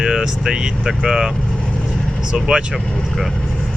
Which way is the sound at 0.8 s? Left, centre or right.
Centre.